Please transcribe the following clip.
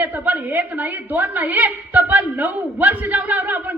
तब्बल एक नाही, दोन नाही, तब्बल 9 वर्ष जाऊन रावण.